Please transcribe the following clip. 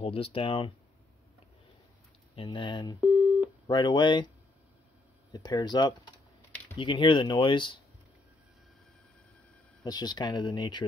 Hold this down, and then right away it pairs up. You can hear the noise. That's just kind of the nature.